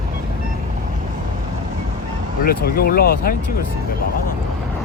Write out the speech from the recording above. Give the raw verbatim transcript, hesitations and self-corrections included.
원래 저기 올라와 사진 찍을 수 있는데 막아놨네.